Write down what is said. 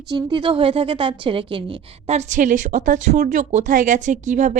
চিন্তিত হয়ে থাকে তার ছেলেকে নিয়ে। তার ছেলে অর্থাৎ সূর্য কোথায় গেছে, কিভাবে।